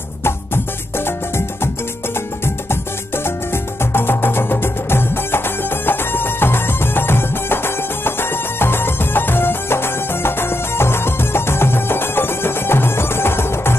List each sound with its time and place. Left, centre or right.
3.9 s music: left